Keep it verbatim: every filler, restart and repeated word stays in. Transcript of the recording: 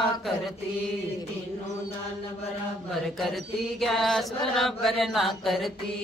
करती, तीनों दान बराबर करती, गैस बराबर ना करती।